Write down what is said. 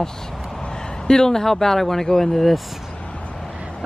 You don't know how bad I want to go into this.